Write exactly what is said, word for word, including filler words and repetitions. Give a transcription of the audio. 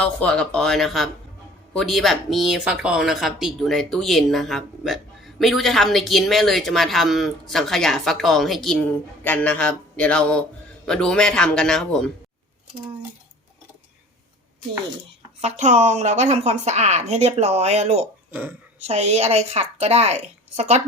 เข้าครัวกับออยนะครับ พอดีแบบมีฟักทองนะครับ ติดอยู่ในตู้เย็นนะครับ แบบไม่รู้จะทำในกินแม่เลยจะมาทำสังขยาฟักทองให้กินกันนะครับ เดี๋ยวเรามาดูแม่ทำกันนะครับผม ใช่ นี่ ฟักทองเราก็ทำความสะอาดให้เรียบร้อยอะลูก อ่า ใช้อะไรขัดก็ได้ สกอต